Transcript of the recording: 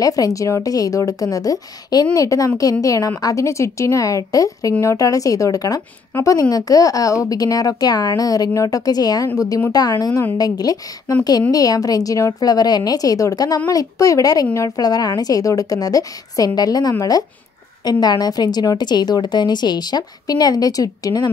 French not ചെയ്ത് കൊടുക്കുന്നത്. എന്നിട്ട് നമുക്ക് എന്ത് ചെയ്യണം, അതിന് ചുറ്റിനുമായിട്ട് റിംഗ് നോട്ടുകൾ ചെയ്ത് കൊടുക്കണം. അപ്പോൾ നിങ്ങൾക്ക് ബിഗിനറൊക്കെ ആണ്, റിംഗ് നോട്ടൊക്കെ ചെയ്യാൻ ബുദ്ധിമുട്ടാണെന്നുണ്ടെങ്കിൽ നമുക്ക് എന്ത് ചെയ്യാം, French not flower തന്നെ ചെയ്ത് കൊടുക്കാം. നമ്മളിപ്പോൾ ഇവിടെ ring not flower ആണ് ചെയ്ത് കൊടുക്കുന്നത്. സെൻറ്ററിൽ നമ്മൾ എന്താണ് ഫ്രഞ്ച് not ചെയ്ത് കൊടുത്തതിന് ശേഷം പിന്നെ അതിന്റെ ചുറ്റിന്.